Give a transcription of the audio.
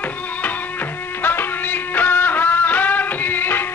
अपनी कहानी।